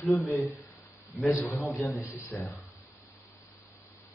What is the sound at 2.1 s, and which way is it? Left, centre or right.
Speech, left.